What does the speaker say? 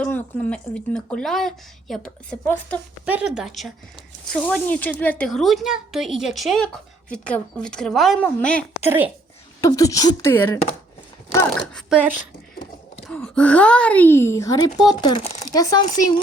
Подарунок від Миколая, це просто передача. Сьогодні 4 грудня, то і ячейок відкриваємо ми три. Тобто чотири. Так, вперше. Гаррі! Гаррі Поттер! Я сам свій.